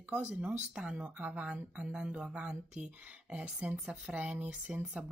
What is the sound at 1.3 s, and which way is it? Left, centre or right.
Speech, right.